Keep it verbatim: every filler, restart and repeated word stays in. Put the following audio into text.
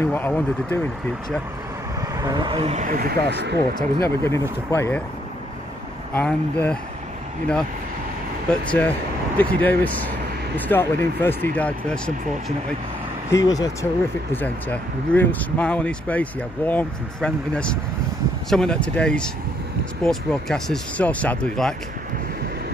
What I wanted to do in the future uh, in, in regards to sport. I was never good enough to play it, and uh, you know, but uh, Dickie Davies, we'll start with him first. He died first, unfortunately. He was a terrific presenter, a real smile on his face. He had warmth and friendliness, something that today's sports broadcasters so sadly lack.